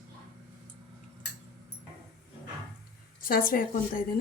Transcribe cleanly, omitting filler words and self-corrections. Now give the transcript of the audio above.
ಸಾಸಿವೆ ಹಾಕ್ಕೊತಾ ಇದ್ದೀನಿ.